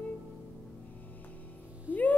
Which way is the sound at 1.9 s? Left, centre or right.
Right.